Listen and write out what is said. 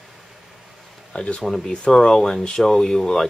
I just want to be thorough and show you like